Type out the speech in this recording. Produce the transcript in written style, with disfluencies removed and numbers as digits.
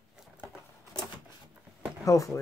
Hopefully.